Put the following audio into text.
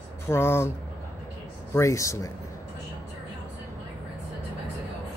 prong bracelet.